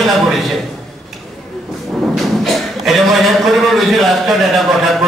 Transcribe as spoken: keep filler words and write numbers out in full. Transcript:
কৰিছে। এতিয়া মই শেষ কৰিব লৈছোঁ, লাষ্টত এটা কথা।